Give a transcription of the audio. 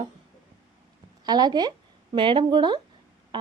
అలాగే మేడం కూడా.